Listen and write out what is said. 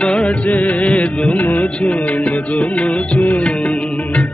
বাজে রুম ঝুম রুম ঝুম।